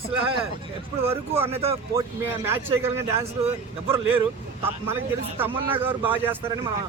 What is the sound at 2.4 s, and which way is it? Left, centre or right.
Speech, centre.